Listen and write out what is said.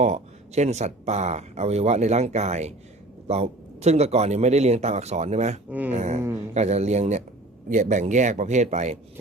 เช่นสัตว์ป่าอวัยวะในร่างกาย ต่อซึ่งแต่ก่อนเนี่ยไม่ได้เรียงตามอักษรใช่ไหม ก็จะเรียงเนี่ยแบ่งแยกประเภทไป